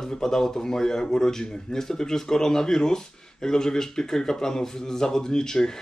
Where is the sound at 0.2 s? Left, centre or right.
Centre.